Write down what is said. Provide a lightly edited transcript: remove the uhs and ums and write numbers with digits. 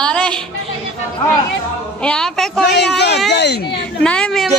अरे यहाँ पे कोई आए हैं नए मेहमान।